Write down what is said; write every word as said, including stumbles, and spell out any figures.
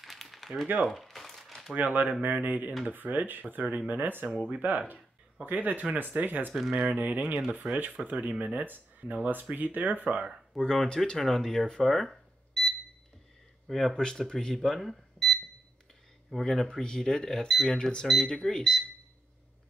Here we go. We're gonna let it marinate in the fridge for thirty minutes and we'll be back. Okay, the tuna steak has been marinating in the fridge for thirty minutes. Now let's preheat the air fryer. We're going to turn on the air fryer. We're gonna push the preheat button. And we're gonna preheat it at three hundred seventy degrees.